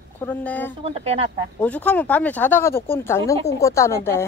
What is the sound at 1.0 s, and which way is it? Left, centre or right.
Speech, right.